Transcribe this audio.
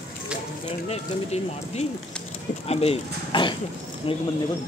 ने एकदम ही तेज मार दी। अबे एक बंदे को।